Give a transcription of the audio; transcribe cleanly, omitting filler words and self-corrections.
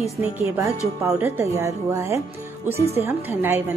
पीसने के बाद जो पाउडर तैयार हुआ है उसी से हम ठंडाई बना।